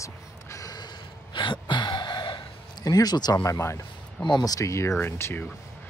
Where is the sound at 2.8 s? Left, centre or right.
Left.